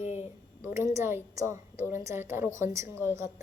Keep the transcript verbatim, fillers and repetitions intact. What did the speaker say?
노른자 있죠? 노른자를 따로 건진 걸 갖다.